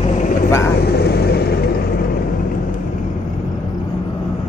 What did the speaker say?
Vật vã.